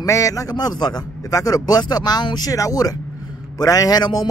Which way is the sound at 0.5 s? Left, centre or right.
Left.